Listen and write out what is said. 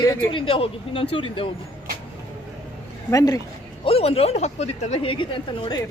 ಚೂರಿಂದೆ ಹೋಗಿ, ಇನ್ನೊಂದು ಚೂರಿಂದೆ ಹೋಗಿ. ಬನ್ರಿ. ಹೌದು, ಒಂದು ರೌಂಡ್ ಹಾಕ್ಬೋದಿತ್ತಲ್ಲ, ಹೇಗಿದೆ ಅಂತ ನೋಡೇ.